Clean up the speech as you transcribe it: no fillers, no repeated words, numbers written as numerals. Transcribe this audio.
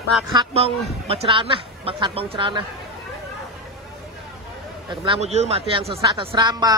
បាទខាត់បងបាទច្រើនណាស់បាទខាត់បងច្រើនណាស់តែកម្លាំងមកយើងបាទទាំងសស្រាក់សស្រាំបាទ។